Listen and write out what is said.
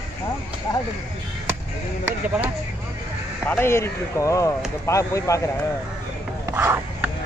படம் ஏறிட்டு இருக்கோம். இந்த போய் பார்க்குறேன்.